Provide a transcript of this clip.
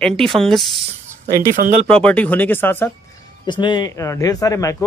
Anti fungal property होने के साथ साथ इसमें ढेर सारे माइक्रो।